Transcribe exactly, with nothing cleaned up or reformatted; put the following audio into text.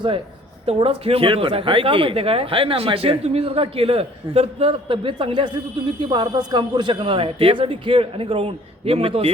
आहे तेवढाच खेळ महत्वाचा आहे. खेळ पण आहे की. का माहितीये काय, आहे ना, माहिती आहे. शिक्षण तुम्ही जर का केलं तर तर तब्येत चांगली असली तर तुम्ही ती बारा तास काम करू शकणार आहे. ते- त्यासाठी खेळ आणि ग्राउंड हे महत्वाचं. मग मी ते.